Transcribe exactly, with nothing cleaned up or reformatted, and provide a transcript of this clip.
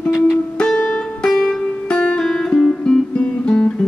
(no speech)